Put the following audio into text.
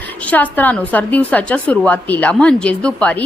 शास्त्रानुसार दिवसाच्या सुरुवातीला म्हणजेच दुपारी.